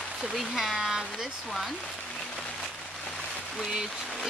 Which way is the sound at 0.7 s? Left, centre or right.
Centre.